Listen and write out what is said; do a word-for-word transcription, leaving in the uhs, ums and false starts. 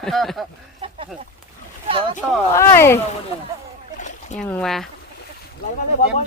โอ้ย ยังวะ ไหลมาเลยบอล.